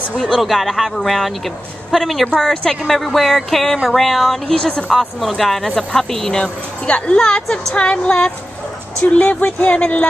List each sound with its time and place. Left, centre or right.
0.3 s a woman's voice: centre
2.2 s a woman's voice: centre